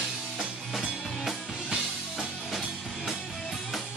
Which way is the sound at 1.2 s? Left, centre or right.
Centre.